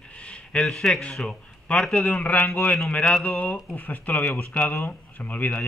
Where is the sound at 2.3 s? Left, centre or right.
Left.